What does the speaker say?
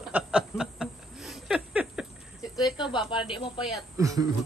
Sikreto ba para di mo payat?